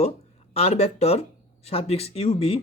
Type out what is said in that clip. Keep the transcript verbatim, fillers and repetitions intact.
R vector suffix U B.